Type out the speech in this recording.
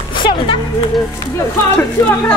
चलू त। देखै छी ओकरा।